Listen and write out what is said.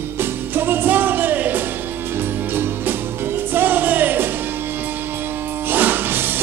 Kom och ta mig! Kom och ta mig!